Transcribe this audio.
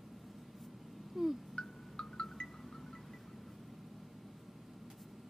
うん。